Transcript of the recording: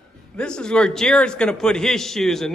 This is where Jared's going to put his shoes, and